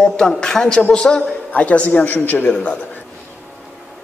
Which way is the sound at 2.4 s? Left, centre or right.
Left.